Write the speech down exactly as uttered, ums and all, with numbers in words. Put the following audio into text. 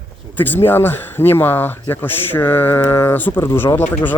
Tych zmian nie ma jakoś e, super dużo, dlatego że